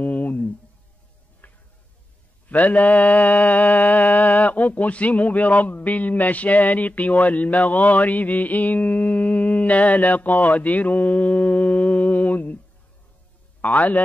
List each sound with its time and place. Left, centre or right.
0.0 s a sound: left
1.4 s tick-tock: left
2.4 s mantra: left
13.6 s mantra: left